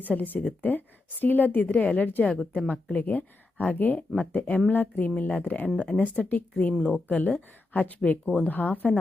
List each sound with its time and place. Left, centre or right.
0.0 s a woman's voice: left